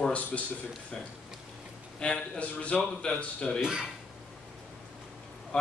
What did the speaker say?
For a specific thing. And as a result of that study,